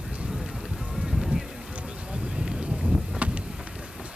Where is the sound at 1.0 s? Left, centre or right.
Centre.